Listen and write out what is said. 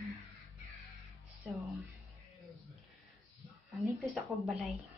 So, manglimpyo sa akong balay.